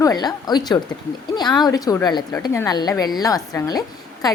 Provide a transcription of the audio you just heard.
വെള്ളം ഒഴിച്ചു കൊടുത്തിട്ടുണ്ട്. ഇനി ആ ഒരു ചൂടുവെള്ളത്തിലോട്ട് ഞാൻ നല്ല വെള്ള വസ്ത്രങ്ങൾ